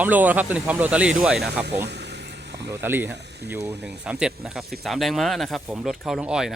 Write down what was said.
ร้อมโลนะครับตัวนี้พร้อมโรตารี่ด้วยนะครับผม พร้อมโรตารี่ฮะ TU 137นะครับ13แรงม้านะครับผมรถเข้าร่องอ้อย